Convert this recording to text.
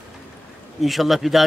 İnşallah bir daha.